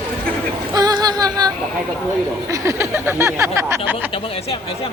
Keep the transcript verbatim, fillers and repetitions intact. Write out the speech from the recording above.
แต่ใครก็ช่วยอยู่ดอก จะเบิ้งจะเบิ้งไอแซมไอแซม.